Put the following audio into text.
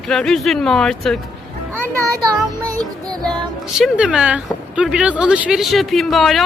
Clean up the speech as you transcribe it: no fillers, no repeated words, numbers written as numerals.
Tekrar üzülme artık. Anne hadi almaya gidelim. Şimdi mi? Dur biraz alışveriş yapayım bari.